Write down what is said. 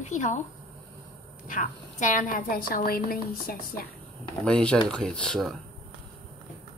屁头。好，再让它再稍微焖一下下，焖一下就可以吃了。